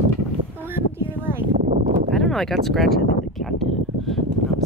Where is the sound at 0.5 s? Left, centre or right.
Right.